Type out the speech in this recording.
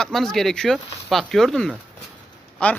Atmanız gerekiyor. Bak gördün mü?